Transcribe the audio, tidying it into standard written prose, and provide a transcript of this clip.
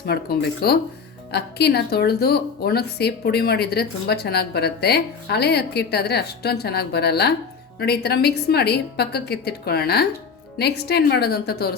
ಮಾಡ್ಕೊಬೇಕು. ಅಕ್ಕಿನ ತೊಳೆದು ಒಣಗಿಸಿ ಪುಡಿ ಮಾಡಿದರೆ ತುಂಬ ಚೆನ್ನಾಗಿ ಬರುತ್ತೆ. ಹಳೆ ಅಕ್ಕಿ ಹಿಟ್ಟಾದರೆ ಅಷ್ಟೊಂದು ಚೆನ್ನಾಗಿ ಬರಲ್ಲ. ನೋಡಿ, ಈ ಥರ ಮಿಕ್ಸ್ ಮಾಡಿ ಪಕ್ಕಕ್ಕೆ ಎತ್ತಿಟ್ಕೊಳ್ಳೋಣ. ನೆಕ್ಸ್ಟ್ ಏನು ಮಾಡೋದು ಅಂತ.